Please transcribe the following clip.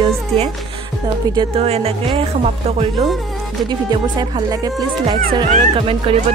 দিয়ে। তো ভিডিঅ'টো এনেকৈ সমাপ্ত কৰিলোঁ। যদি ভিডিঅ'বোৰ চাই ভাল লাগে, please like, share আৰু কমেণ্ট কৰিব।